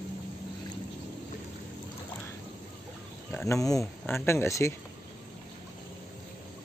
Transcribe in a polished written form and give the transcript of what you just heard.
Nggak nemu. Ada nggak sih?